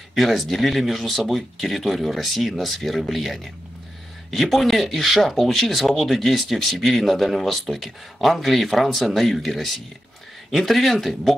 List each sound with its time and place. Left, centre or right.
0.1 s speech: centre